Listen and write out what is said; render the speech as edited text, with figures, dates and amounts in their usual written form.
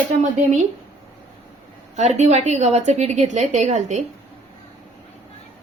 त्याच्यामध्ये मी अर्धी वाटी गव्हाचं पीठ घेतलंय, ते घालते.